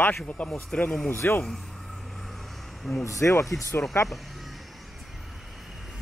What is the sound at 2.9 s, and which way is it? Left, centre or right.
Speech, left.